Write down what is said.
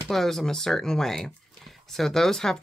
close them a certain way. So those have